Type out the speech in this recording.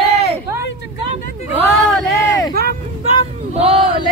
Bole.